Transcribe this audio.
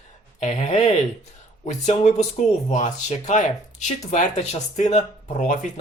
Егей! У цьому випуску вас чекає четверта частина Профіт.